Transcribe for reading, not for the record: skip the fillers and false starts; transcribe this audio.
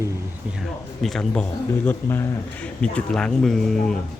นี่ฮะมีการบอกด้วยรถมาก มีจุดล้างมือ